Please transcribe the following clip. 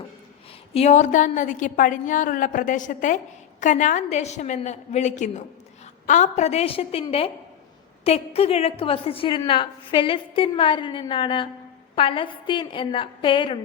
യോർദാൻ നദിക്ക് പടിഞ്ഞാറുള്ള പ്രദേശത്തെ കനാൻ ദേശമെന്ന് വിളിക്കുന്നു. ആ പ്രദേശത്തിന്റെ തെക്ക് കിഴക്ക് വസിച്ചിരുന്ന ഫെലിസ്ത്യന്മാരിൽ നിന്നാണ് പലസ്തീൻ എന്ന പേരുണ്ടായത്.